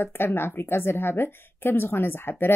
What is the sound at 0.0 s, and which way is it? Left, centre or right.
A woman's voice, left.